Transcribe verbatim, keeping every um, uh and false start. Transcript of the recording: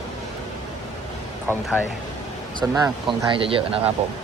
ของไทย ส่วนมากของไทยจะเยอะนะครับผม